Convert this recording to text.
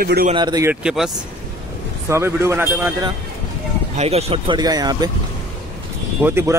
Video बना रहे थे गेट के पास, तो वहाँ पे वीडियो बनाते बनाते ना भाई का शर्ट फट गया यहाँ पे, बहुत ही बुरा।